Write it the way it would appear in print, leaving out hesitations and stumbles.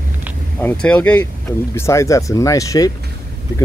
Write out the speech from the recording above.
On the tailgate, but besides that, it's in nice shape. You can